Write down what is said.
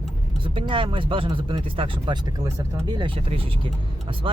Зупиняємось, бажано зупинитись так, щоб бачити колеса автомобіля, ще трішечки асфальт.